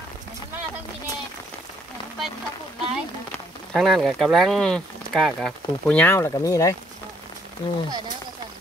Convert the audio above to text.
มันมาทั้งพี่แน่ มันไปทางพุ่นหลาย ทางนั้นก็กำลังกะกับผู้ยาวแล้วก็มีเลย เปิดนะก็สั่น